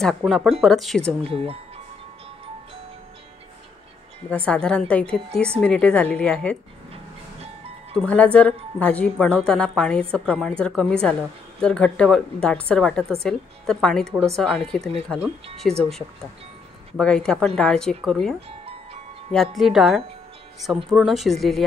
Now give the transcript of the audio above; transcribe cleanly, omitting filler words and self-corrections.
झाकून आपण परत शिजवून घेऊया. बघा, साधारणतः इथे 30 मिनिटे झालेली आहेत. तुम्हाला जर भाजी बनवताना पाण्याचं प्रमाण जर कमी झालं, जर घट्ट दाटसर वाटत असेल तर पाणी थोडंसं आणखी तुम्ही घालून शिजवू शकता. बघा, इथे आपण डाळ चेक करूया. यातली डाळ संपूर्ण शिजलेली.